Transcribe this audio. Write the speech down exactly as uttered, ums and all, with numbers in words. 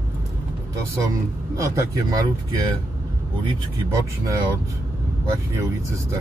To są no, takie malutkie uliczki boczne od właśnie ulicy.